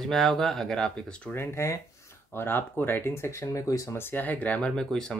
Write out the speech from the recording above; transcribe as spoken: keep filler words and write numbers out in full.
में आया होगा। अगर आप एक स्टूडेंट हैं और आपको राइटिंग सेक्शन में कोई समस्या है, ग्रामर में कोई समस्या।